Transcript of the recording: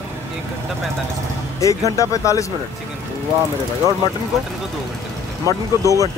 1 घंटा 45 मिनट। 1 घंटा 45 minute, chicken. वाह मेरे भाई। और मटन को? मटन को 2 घंटे लगते हैं। मटन को 2 घंटे।